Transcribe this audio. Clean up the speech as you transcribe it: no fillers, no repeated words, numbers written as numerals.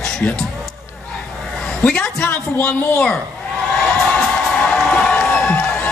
Shit. We got time for one more.